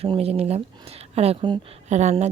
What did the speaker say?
মেজে নিলাম। আর এখন রান্নার।